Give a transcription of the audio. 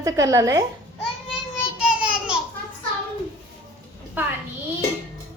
चक्कर आलंय. पाणी.